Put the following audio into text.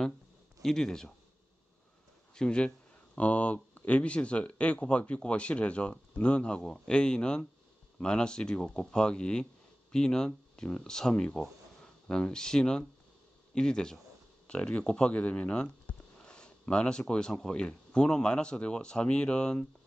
1이 되죠. 지금 이제 ABC에서 A 곱하기 B 곱하기 C를 해줘. 는 하고 A는 마이너스 1이고 곱하기 B는 지금 3이고 그 다음에 C는 1이 되죠. 자, 이렇게 곱하게 되면은 마이너스 1 곱하기 3 곱하기 1, 부호는 마이너스가 되고 3, 1은.